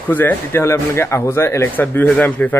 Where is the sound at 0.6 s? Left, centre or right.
Left.